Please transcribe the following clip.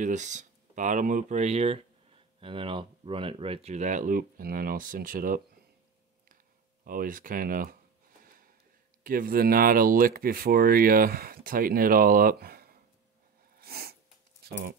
This bottom loop right here, and then I'll run it right through that loop, and then I'll cinch it up. Always kind of give the knot a lick before you tighten it all up. So.